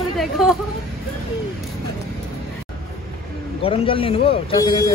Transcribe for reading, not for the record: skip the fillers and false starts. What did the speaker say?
দেখো। গরম জল নিয়ে নেবো চা খেতে।